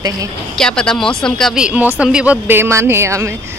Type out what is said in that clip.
हैं। क्या पता मौसम भी बहुत बेईमान है यहाँ में।